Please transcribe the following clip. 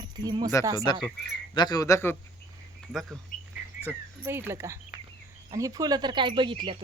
ही मस्त असा. दाखव दाखव दाखव दाखव दाखव. बघितलं का? आणि ही फुलं तर काय बघितल्या.